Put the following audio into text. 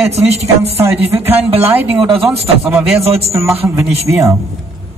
Jetzt nicht die ganze Zeit, ich will keinen beleidigen oder sonst was, aber wer soll's denn machen, wenn nicht wir?